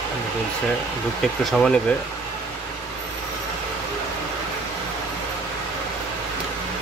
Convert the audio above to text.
নুডলসে ঢুকতে একটু সময় নেবে।